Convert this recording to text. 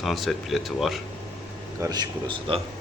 Sunset bileti var. Karışık burası da.